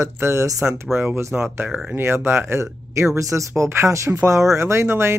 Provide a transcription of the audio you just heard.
But the scent throw was not there. And you have that irresistible passion flower, Elaine Elaine.